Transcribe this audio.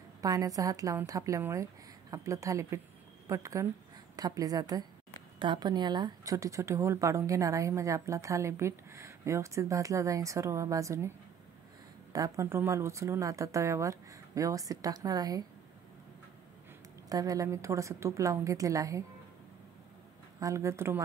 पाण्याचा हात लावून थापल्यामुळे आपलं थालीपीठ पटकन थापले जातं. तर आपण याला छोटे छोटे होल पाडून घेणार आहे, म्हणजे आपला थालीपीठ व्यवस्थित भाजला जाईल सर्व बाजूने. तर आपण रुमाल उचलून आता तव्यावर व्यवस्थित टाकणार आहे. तव्याला मी थोडंसं तूप लावून घेतलेलं आहे. अलगद रुमाल.